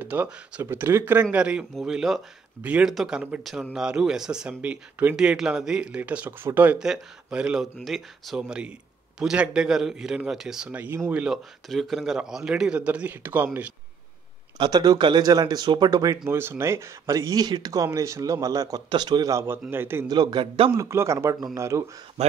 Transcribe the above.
So ఇప్పుడు త్రివిక్రమ్ గారి మూవీలో బియర్డ్తో కనిపించనున్నారు SSMB 28లో అనేది లేటెస్ట్ ఒక ఫోటో అయితే వైరల్ అవుతుంది. సో మరి పూజ హెగ్డే గారు హీరోయిన్గా చేస్తున్న ఈ మూవీలో త్రివిక్రమ్ గారు ఆల్రెడీ ఇద్దరిది హిట్ కాంబినేషన్. అతడు, కలేజా లాంటి super duper hit movies ఉన్నాయి. మరి ఈ హిట్ కాంబినేషన్లో మళ్ళీ కొత్త స్టోరీ రాబోతుంది. అయితే ఇందులో గడ్డం లుక్లో కనబడనున్నారు.